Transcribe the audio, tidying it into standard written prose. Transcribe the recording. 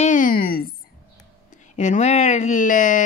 إذا where.